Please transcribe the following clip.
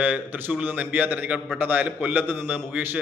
തൃശ്ശൂരിൽ നിന്ന് MP ആയി തെരഞ്ഞെടുക്കപ്പെട്ടതായാലും കൊല്ലത്ത് നിന്ന് മുകേഷ്